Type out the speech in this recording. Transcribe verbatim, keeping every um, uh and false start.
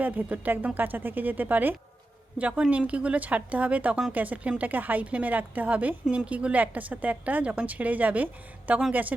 আর ভেতরটা একদম কাঁচা থেকে যেতে পারে। যখন নিমকিগুলো ছাড়তে হবে তখন গ্যাসের ফ্লেমটাকে হাই ফ্লেমে রাখতে হবে। নিমকিগুলো একটার সাথে একটা যখন ছেড়ে যাবে তখন গ্যাসের